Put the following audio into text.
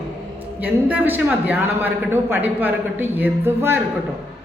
எந்த விஷயமா, தியானமாக இருக்கட்டும், படிப்பாக இருக்கட்டும், எதுவாக இருக்கட்டும்.